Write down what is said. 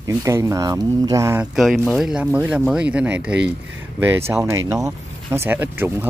Những cây mà ra cơi mới, lá mới, lá mới như thế này thì về sau này nó sẽ ít rụng hơn.